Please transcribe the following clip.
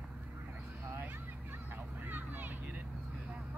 Nice and high. Out where he can only get it. That's good.